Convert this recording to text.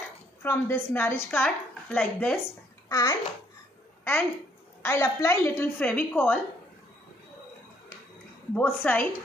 From this marriage card like this, and I'll apply little Fevicol both side.